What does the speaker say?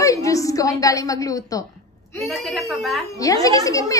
Ay, Diyos ko, ang galing magluto. May natira pa ba? Yan, sige, sige.